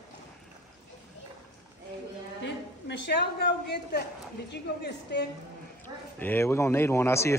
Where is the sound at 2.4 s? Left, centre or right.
Left.